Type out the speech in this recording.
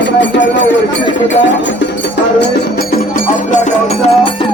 50व्या वर्षी सुद्धा अरविंद आपल्या गावचा.